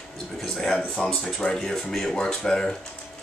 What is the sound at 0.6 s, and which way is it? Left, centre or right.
Speech, centre.